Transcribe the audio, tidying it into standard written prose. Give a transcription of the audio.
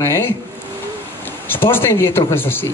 Sposta indietro questa sì.